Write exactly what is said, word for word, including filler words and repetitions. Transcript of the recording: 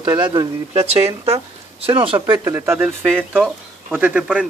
Cotiledoni di placenta. Se non sapete l'età del feto, potete prendere